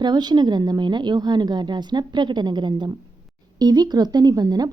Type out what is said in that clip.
ప్రవచన గ్రంథమైన యోహాను గారు రాసిన ప్రకటన గ్రంథం. ఇవి క్రొత్త నిబంధన.